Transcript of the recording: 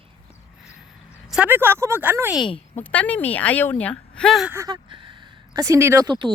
Sabi ko ako mag ano eh, magtanim eh. Ayaw niya. Kasi hindi daw tutubo.